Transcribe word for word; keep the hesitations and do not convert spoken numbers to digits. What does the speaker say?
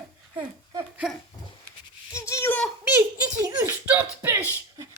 Gidiyor. bir, iki, üç, dört, beş.